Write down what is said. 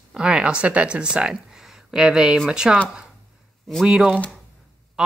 Alright, I'll set that to the side. We have a Machop, Weedle,